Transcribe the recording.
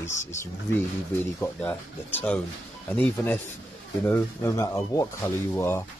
It's really, really got the tone. And even if, you know, no matter what colour you are,